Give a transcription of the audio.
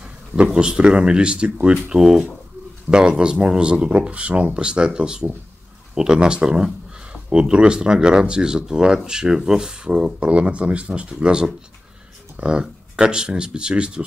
Да конструираме листи, които дават възможност за добро професионално представителство от една страна, от друга страна гаранции за това, че в парламента наистина ще влязат качествени специалисти.